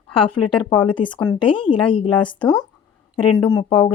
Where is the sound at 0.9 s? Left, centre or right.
Centre.